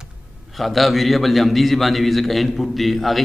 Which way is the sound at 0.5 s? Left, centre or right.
Centre.